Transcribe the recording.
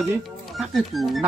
তাকেতো।